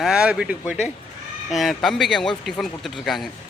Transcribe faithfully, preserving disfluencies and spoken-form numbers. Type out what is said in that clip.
நேராக வீட்டுக்கு போயிட்டு அஹ், தம்பிக்கு என் ஒய்ஃப் டிஃபன் கொடுத்துட்ருக்காங்க.